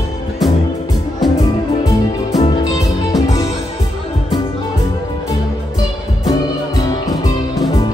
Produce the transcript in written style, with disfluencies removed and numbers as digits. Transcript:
(no speech)